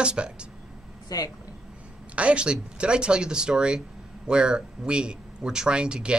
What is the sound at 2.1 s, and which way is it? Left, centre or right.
Speech, right.